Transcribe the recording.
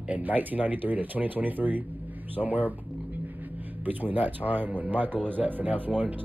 In 1993 to 2023, somewhere between that time when Michael is at FNAF 1 to